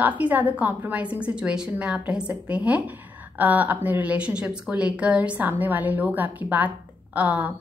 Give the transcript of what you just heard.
काफ़ी ज़्यादा compromising situation में आप रह सकते हैं अपने रिलेशनशिप्स को लेकर। सामने वाले लोग आपकी बात